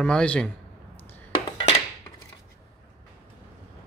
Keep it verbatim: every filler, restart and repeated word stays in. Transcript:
Amazing.